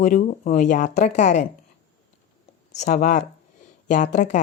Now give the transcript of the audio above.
ഒരു യാത്രക്കാരൻ, സവാർ യാത്രക്കാരൻ.